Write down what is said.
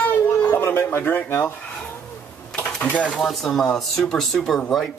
I'm gonna make my drink now. You guys want some super, super ripe